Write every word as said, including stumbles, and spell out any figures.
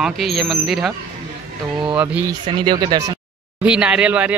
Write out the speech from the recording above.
के ये मंदिर है। तो अभी शनिदेव के दर्शन भी नारियल वारियल।